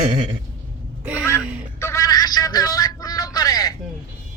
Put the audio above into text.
তোমার আশা আল্লাহ পূর্ণ করে।